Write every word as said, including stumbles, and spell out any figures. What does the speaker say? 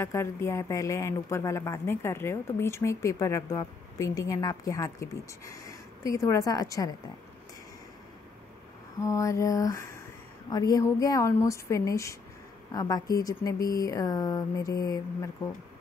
कर दिया है पहले एंड ऊपर वाला बाद में कर रहे हो, तो बीच में एक पेपर रख दो आप पेंटिंग एंड आपके हाथ के बीच, तो ये थोड़ा सा अच्छा रहता है। और और ये हो गया ऑलमोस्ट फिनिश। बाकी जितने भी आ, मेरे मेरे को।